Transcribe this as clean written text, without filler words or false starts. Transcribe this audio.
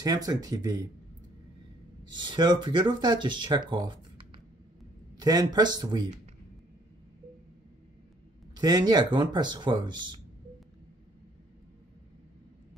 Samsung TV. So if you're good with that, just check off. Then press delete. Then yeah, go and press close.